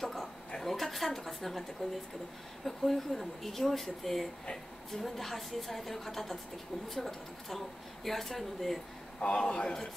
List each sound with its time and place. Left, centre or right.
0.0 s a sound: centre
0.6 s speech: centre
9.2 s a man's voice: left